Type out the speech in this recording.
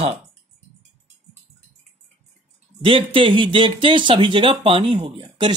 देखते ही देखते सभी जगह पानी हो गया।